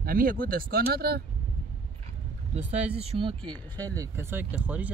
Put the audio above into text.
امی یگو دستگاه نداره؟ دوستای عزیز، شما که خیلی کسایی که در خارج.